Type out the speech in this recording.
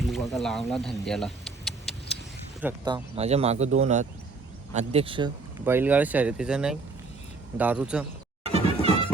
बघा लावला धंद्याला शकता. माझ्या मागं दोन हात अध्यक्ष बैलगाडा शर्यतीचं नाही, दारूचं.